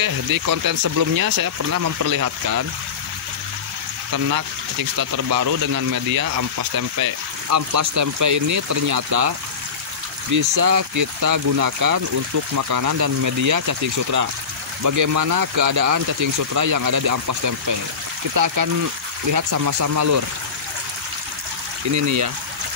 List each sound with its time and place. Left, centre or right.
0.0 s speech: right
4.1 s speech: right
10.3 s speech: right
21.9 s speech: right